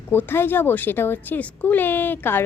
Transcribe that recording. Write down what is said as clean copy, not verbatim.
কোথায় যাব সেটা হচ্ছে স্কুলে। কারণ।